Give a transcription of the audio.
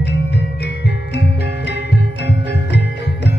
(no speech)